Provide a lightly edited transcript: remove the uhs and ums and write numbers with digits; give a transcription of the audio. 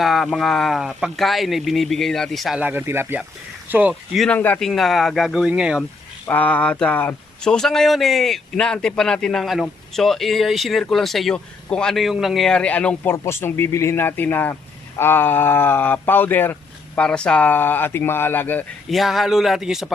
Mga pagkain na binibigay natin sa alagang tilapia. So, yun ang ating gagawin ngayon. At so sa ngayon eh inaantay pa natin ng ano. So i-share ko lang sa iyo kung ano yung nangyayari, anong purpose ng bibilihin natin na powder para sa ating mga alaga. Ihahalo natin yung sa